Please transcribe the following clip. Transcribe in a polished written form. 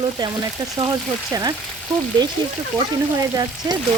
তেমন একটা সহজ হচ্ছে না, খুব বেশি একটু কঠিন হয়ে যাচ্ছে।